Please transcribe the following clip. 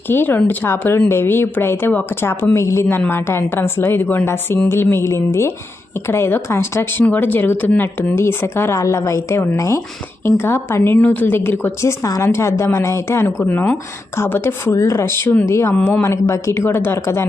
రెండు చేపలు ఉండేవి, ఇప్పుడైతే ఒక చేప మిగిలిందనమాట ఎంట్రన్స్లో. ఇదిగోండి ఆ సింగిల్ మిగిలింది. ఇక్కడ ఏదో కన్స్ట్రక్షన్ కూడా జరుగుతున్నట్టుంది, ఇసుక రాళ్ళు అవి అయితే ఉన్నాయి. ఇంకా 12 నూతుల దగ్గరికి వచ్చి స్నానం చేద్దామని అయితే అనుకున్నాం. కాకపోతే ఫుల్ రష్ ఉంది. అమ్మో మనకి బకెట్ కూడా దొరకదు.